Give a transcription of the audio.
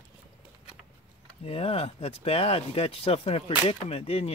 Yeah, that's bad. You got yourself in a predicament, didn't you?